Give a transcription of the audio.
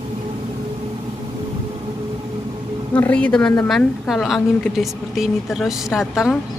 Ngeri teman-teman kalau angin gede seperti ini terus datang.